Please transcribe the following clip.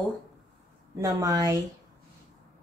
Na may